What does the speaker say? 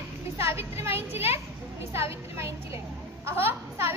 मी सावित्रीमाईंची lake, मी सावित्रीमाईंची lake. अहो.